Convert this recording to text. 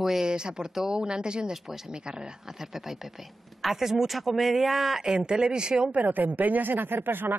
Pues aportó un antes y un después en mi carrera, hacer Pepa y Pepe. Haces mucha comedia en televisión, pero te empeñas en hacer personajes.